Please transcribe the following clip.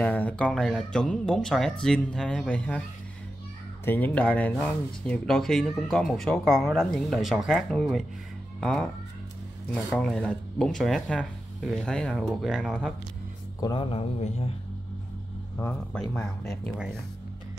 Con này là chuẩn 4 sò S zin ha quý vị ha. Thì những đời này nó nhiều đôi khi nó cũng có một số con nó đánh những đời sò khác nữa quý vị. Đó. Nhưng mà con này là 4 sò S ha. Quý vị thấy là ruột gan nội thất của nó là quý vị ha. Đó, bảy màu đẹp như vậy đó.